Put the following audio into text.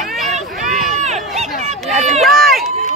That's right.